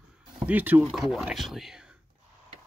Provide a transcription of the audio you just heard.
These two are cool, actually.